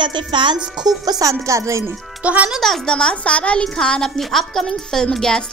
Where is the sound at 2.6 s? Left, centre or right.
Centre.